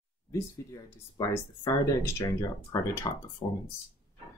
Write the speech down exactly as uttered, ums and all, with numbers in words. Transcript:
This video displays the Faraday exchanger prototype performance.